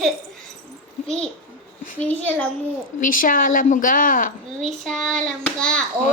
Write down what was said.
విశాలము. విశాలముగా. విశాలంగా.